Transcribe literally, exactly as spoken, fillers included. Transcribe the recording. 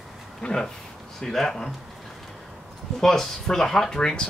I'm gonna see that one. Plus, for the hot drinks,